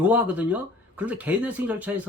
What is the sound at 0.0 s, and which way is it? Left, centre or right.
Speech, centre.